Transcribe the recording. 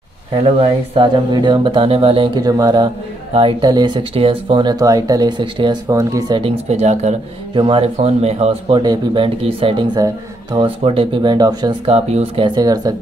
Hello guys, आज हम video में बताने वाले हैं कि जो हमारा itel A60s phone है, तो itel A60s phone की सेटिंग्स पे जाकर जो हमारे फ़ोन में hotspot AP band की सेटिंग्स है, तो hotspot AP band options का आप यूज़ कैसे कर सकते।